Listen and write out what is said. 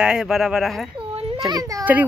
है, बड़ा बड़ा है। चलिए चलिए।